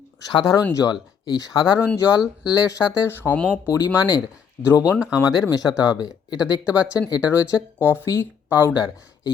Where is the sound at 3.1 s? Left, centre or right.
Left.